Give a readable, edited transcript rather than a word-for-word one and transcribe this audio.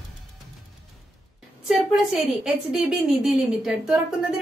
Cherpulassery HDB Nidhi limited തുറക്കുന്നതിന്.